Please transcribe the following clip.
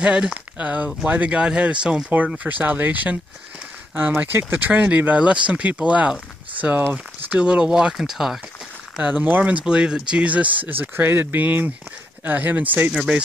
Why the Godhead is so important for salvation. I kicked the Trinity, but I left some people out. So just do a little walk and talk. The Mormons believe that Jesus is a created being. Him and Satan are basically